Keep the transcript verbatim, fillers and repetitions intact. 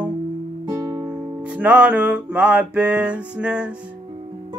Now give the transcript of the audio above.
It's none of my business.